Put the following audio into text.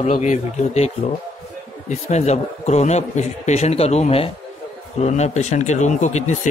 लोग ये वीडियो देख लो। इसमें जब कोरोना पेशेंट का रूम है, कोरोना पेशेंट के रूम को कितनी।